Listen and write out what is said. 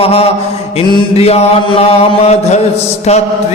ইন্দ্রিয়ানামধিষ্ঠাত্রী।